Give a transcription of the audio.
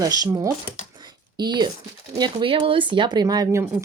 Флешмоб. І, як виявилось, я приймаю в ньому.